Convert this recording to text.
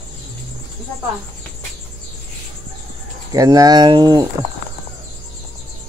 Isa pa. Kanang.